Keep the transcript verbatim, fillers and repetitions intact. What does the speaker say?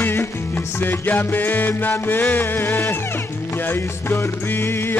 Είσαι για μένα, ναι, μια ιστορία.